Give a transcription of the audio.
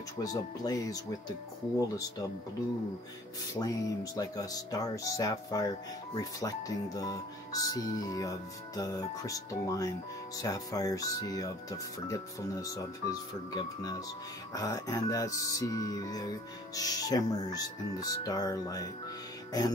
Was ablaze with the coolest of blue flames, like a star sapphire reflecting the sea of the crystalline sapphire sea of the forgetfulness of his forgiveness. And that sea shimmers in the starlight. And